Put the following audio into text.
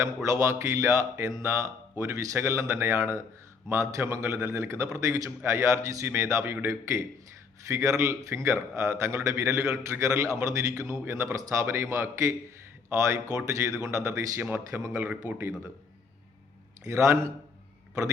ഉളവാക്കിയില്ല എന്ന ഒരു വിശകലനം തന്നെയാണ് മാധ്യമങ്ങളിൽ നിലനിൽക്കുന്നത്. പ്രത്യേകിച്ചും IRGC മേധാവിയുടെയൊക്കെ ഫിംഗർ തങ്ങളുടെ വിരലുകൾ ട്രിഗറിൽ അമർന്നിരിക്കുന്നു എന്ന പ്രസ്താവനയുമൊക്കെ ആയി കോട്ട് ചെയ്തുകൊണ്ട് അന്തർദേശീയ മാധ്യമങ്ങൾ റിപ്പോർട്ട് ചെയ്യുന്നത്. ഇറാൻ.